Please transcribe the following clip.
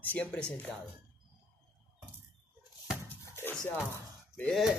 Siempre sentado. Esa. Bien.